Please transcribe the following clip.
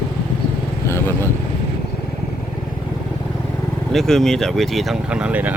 นะเพื่อนๆ นี่คือมีแต่เวทีทั้งนั้นเลยนะครับ